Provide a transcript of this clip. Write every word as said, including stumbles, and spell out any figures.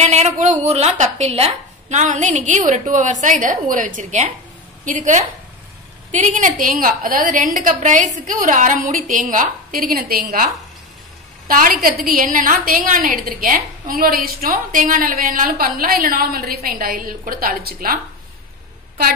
நேரம் கூட ஊறலாம், தப்பில்லை. நான் வந்து இன்னைக்கு ஒரு டூ ஹவர்ஸா இதை ஊற வச்சிருக்கேன். இதுக்கு திருகின தேங்காய், அதாவது ரெண்டு கப் ரைஸுக்கு ஒரு அரை மூடி தேங்காய், திருகின தேங்காய். தாளிக்கிறதுக்கு என்னன்னா தேங்காய் எண்ணெய் எடுத்திருக்கேன். உங்களோட இஷ்டம், தேங்காய் எண்ணெய் வேணாலும் பண்ணலாம், இல்லை normal refined oil கூட தாளிச்சுக்கலாம்.